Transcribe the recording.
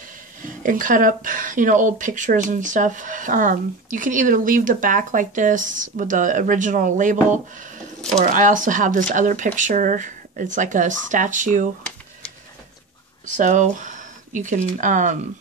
and cut up, you know, old pictures and stuff. You can either leave the back like this with the original label, or I also have this other picture. It's like a statue. So you can